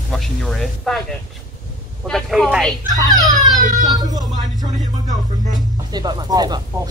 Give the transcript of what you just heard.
Rush in your ear. Faggot. With a Don't call me faggot. No, fucking what, man? You're trying to hit my girlfriend, man. Stay back, man. Stay back.